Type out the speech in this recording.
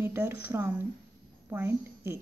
Meter from point A.